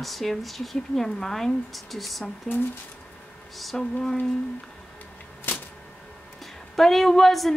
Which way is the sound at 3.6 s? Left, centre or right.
Centre.